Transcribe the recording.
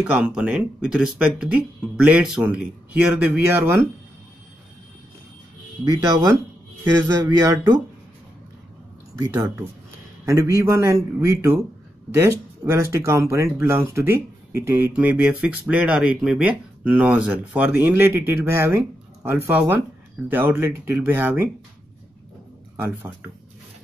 Component with respect to the blades only. Here the VR1 beta 1, here is the VR2 beta 2, and V1 and V2, this velocity component belongs to the, it may be a fixed blade or it may be a nozzle. For the inlet it will be having alpha 1, the outlet it will be having alpha 2.